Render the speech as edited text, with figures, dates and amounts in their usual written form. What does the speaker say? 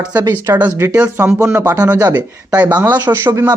হোয়াটসঅ্যাপে status details সম্পূর্ণ পাঠানো যাবে। তাই বাংলা শস্য বিমা।